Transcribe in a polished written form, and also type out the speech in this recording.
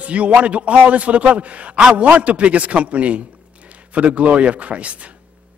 You want to do all this for the glory. I want the biggest company for the glory of Christ.